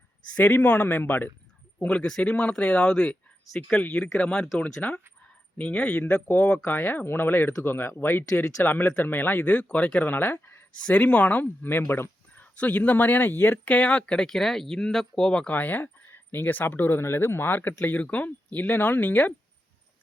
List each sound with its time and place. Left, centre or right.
0.3 s speech: left
1.8 s speech: centre; by 10.7 s left
10.8 s speech: centre